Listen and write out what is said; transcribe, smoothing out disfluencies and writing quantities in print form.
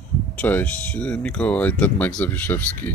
Cześć, Mikołaj Ted Mike Zawiszewski.